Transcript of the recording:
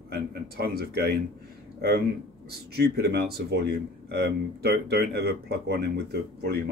And tons of gain. Stupid amounts of volume. Don't ever plug one in with the volume.